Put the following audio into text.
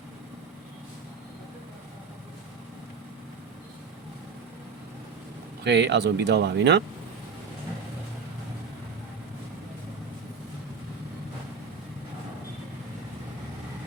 Okay အဲ့ဆိုပြီးတော့ပါပြီနော်။